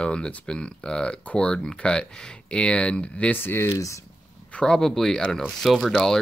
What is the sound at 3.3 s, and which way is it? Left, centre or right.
Speech, left.